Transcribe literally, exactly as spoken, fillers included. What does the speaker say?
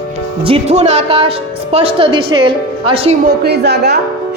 जिथून आकाश स्पष्ट दिसेल अशी मोकळी जागा.